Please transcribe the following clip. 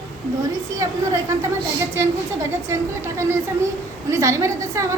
ধরেছি আপনার এখান থেকে আমার ব্যাগের চেন খুলছে, ব্যাগের চেন খুলে টাকা নিয়েছে। আমি উনি ঝাড়ি মেরে দিয়েছে আমার।